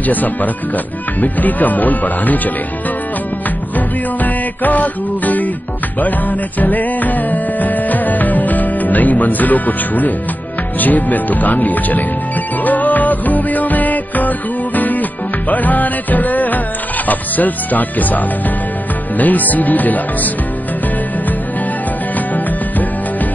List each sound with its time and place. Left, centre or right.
0.0 s speech: left
3.7 s music: left
6.6 s music: left
10.8 s speech: left
12.6 s music: left
17.1 s speech: left